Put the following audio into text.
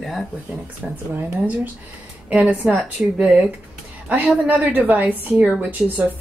That with inexpensive ionizers, and it's not too big. I have another device here, which is a